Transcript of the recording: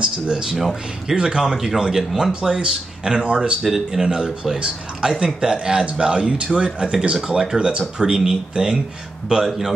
To this, you know, here's a comic you can only get in one place, and an artist did it in another place. I think that adds value to it. I think as a collector, that's a pretty neat thing. But, you know,